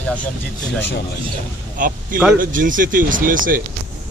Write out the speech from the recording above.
यहाँ से हम जीतते जाएंगे। आपकी लड़त जिनसे थी उसमें से।